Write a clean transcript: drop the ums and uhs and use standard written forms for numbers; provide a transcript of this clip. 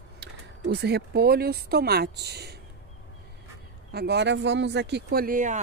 Os repolhos, tomate. Agora vamos aqui colher.